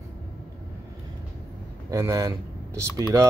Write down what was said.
And then to speed up.